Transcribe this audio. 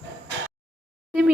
Sistem.